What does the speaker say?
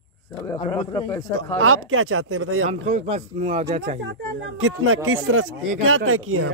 सब अपना अपना पैसा खा। आप क्या चाहते हैं बताइए? हमको बस मुआवजा चाहिए। कितना, किस तरह से, क्या तय किए हैं?